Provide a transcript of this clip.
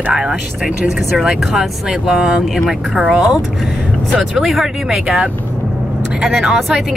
Eyelash extensions because they're like constantly long and like curled. So it's really hard to do makeup. And then also I think